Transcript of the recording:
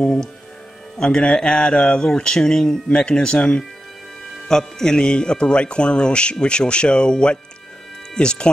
I'm going to add a little tuning mechanism up in the upper right corner, which will show what is playing.